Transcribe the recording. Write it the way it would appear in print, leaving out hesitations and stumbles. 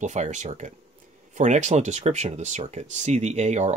Amplifier circuit. For an excellent description of the circuit, see the A.R.